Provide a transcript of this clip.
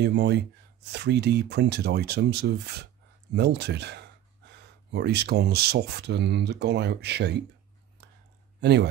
Of my 3D printed items have melted, or at least gone soft and gone out of shape. Anyway.